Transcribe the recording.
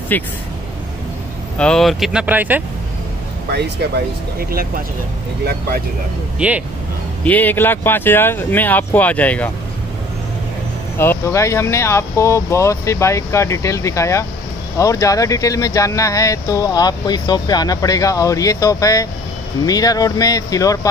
6। और कितना प्राइस है? 22 का, 22 का। 1,05,000। 1,05,000। ये 1,05,000 में आपको आ जाएगा। और तो गाइस हमने आपको बहुत सी बाइक का डिटेल दिखाया, और ज़्यादा डिटेल में जानना है तो आपको इस शॉप पे आना पड़ेगा। और ये शॉप है मीरा रोड में सिल्वर।